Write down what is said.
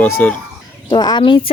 বছর। তো আমি।